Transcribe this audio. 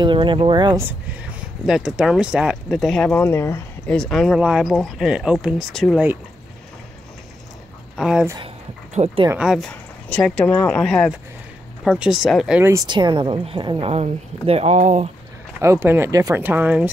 And everywhere else, that the thermostat that they have on there is unreliable and it opens too late. I've checked them out. I have purchased at least 10 of them, and they all open at different times.